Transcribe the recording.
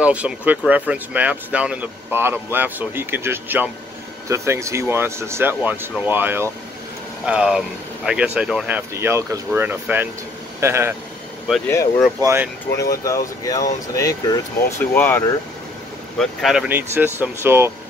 Some quick reference maps down in the bottom left so he can just jump to things he wants to set once in a while. I guess I don't have to yell because we're in a Fendt. But yeah, we're applying 21,000 gallons an acre. It's mostly water, but kind of a neat system. So